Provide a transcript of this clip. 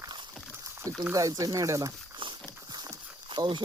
तिथून जायचंय मेढ्याला. पाहू.